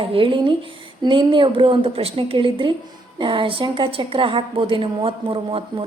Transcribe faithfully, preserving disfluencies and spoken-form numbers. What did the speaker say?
ಹೇಳೀನಿ. ನಿನ್ನೆ ಒಬ್ಬರು ಒಂದು ಪ್ರಶ್ನೆ ಕೇಳಿದ್ರಿ, ಶಂಖ ಚಕ್ರ ಹಾಕ್ಬೋದೇನು ಮೂವತ್ತ್ಮೂರು ಮೂವತ್ತ್ಮೂರು.